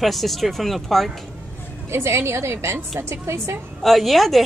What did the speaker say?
Across the street from the park. Is there any other events that took place there? Yeah, they